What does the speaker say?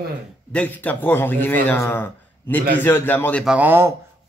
Dès que tu t'approches, entre guillemets, d'un épisode de la mort des parents,